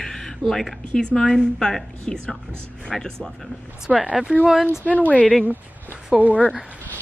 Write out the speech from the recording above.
Like he's mine, but he's not. I just love him. It's what everyone's been waiting for.